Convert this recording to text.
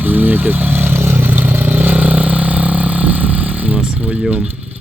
Некет на своєму.